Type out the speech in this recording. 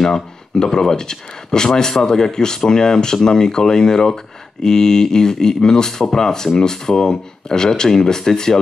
Doprowadzić. Proszę Państwa, tak jak już wspomniałem, przed nami kolejny rok i mnóstwo pracy, mnóstwo rzeczy, inwestycji, ale